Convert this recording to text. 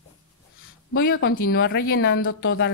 Voy a continuar rellenando toda